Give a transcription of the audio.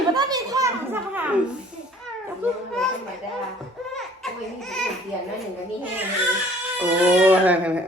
บ่ทันได้ทางสักหำ ธรรมดา โอ้ย มีผู้เปลี่ยนหน่อยหนึ่งก็มีแห้งเลย โอ้ แห้ง